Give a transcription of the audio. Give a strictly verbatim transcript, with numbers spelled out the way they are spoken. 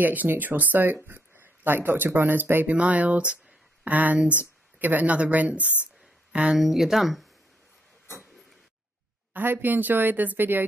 P H neutral soap, like Doctor Bronner's Baby Mild, and give it another rinse, and you're done. I hope you enjoyed this video.